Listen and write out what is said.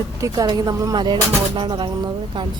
ചുറ്റിക്കറങ്ങി നമ്മൾ മലയുടെ മുകളിലാണ് ഇറങ്ങുന്നത്. കാണിച്ചു.